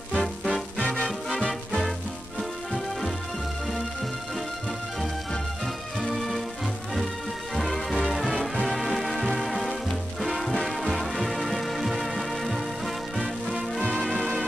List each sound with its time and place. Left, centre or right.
0.5 s music: left
6.0 s music: centre
7.5 s music: centre